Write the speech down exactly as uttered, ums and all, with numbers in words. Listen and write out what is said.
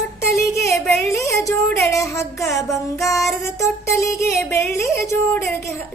ತೊಟ್ಟಲಿಗೆ ಬೆಳ್ಳಿಯ ಜೋಡೆಳೆ ಹಗ್ಗ, ಬಂಗಾರದ ತೊಟ್ಟಲಿಗೆ ಬೆಳ್ಳಿಯ ಜೋಡೆಗೆ.